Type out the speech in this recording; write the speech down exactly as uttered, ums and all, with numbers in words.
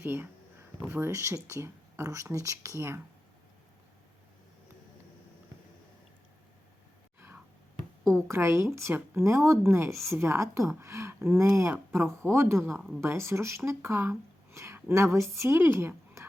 Вишиті рушнички. У українців не одне свято не проходило без рушника. На весіллі.